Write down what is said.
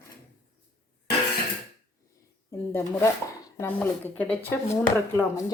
இந்த முறை நம்மளுக்கு கிடைச்ச 3.5 கிலோ மஞ்சள்.